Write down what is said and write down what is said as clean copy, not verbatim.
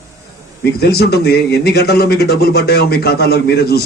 మీకు తెలిసి ఉంటుంది ఎన్ని గంటల్లో మీకు డబ్బులు పడ్డాయో మీ ఖాతాలో మీరే చూసి.